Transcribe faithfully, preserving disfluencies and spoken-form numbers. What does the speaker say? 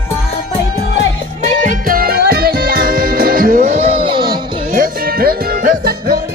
พาไปด้วย ไม่เคยกลัวด้วยล่ะ เยอะ อยากมี เฮ้เฮ้เฮ้ สักคน